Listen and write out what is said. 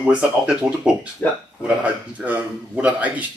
Uhr ist dann auch der tote Punkt. Ja. Wo dann eigentlich